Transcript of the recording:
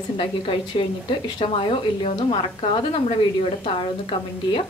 ഉണ്ടാക്കി കഴിച്ചു കഴിഞ്ഞിട്ട് ഇഷ്ടമായോ ഇല്ലയോ എന്ന് മറക്കാതെ നമ്മുടെ വീഡിയോയുടെ താഴെ ഒന്ന് കമൻറ്റ് ചെയ്യുക.